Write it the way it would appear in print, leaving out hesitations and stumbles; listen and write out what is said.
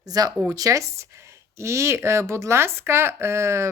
За участь. І, будь ласка,